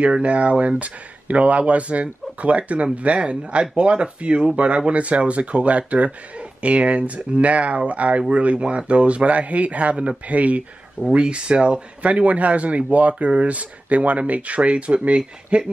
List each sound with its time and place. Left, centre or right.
0.2 s speech: right